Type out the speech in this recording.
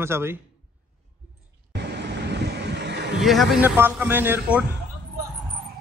अच्छा भाई, ये है भाई नेपाल का मेन एयरपोर्ट।